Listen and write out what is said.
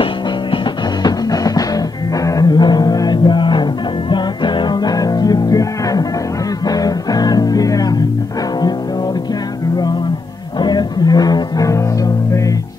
Don't tell that you cry. It's never kind of fear. You know it can't be wrong. If you see something.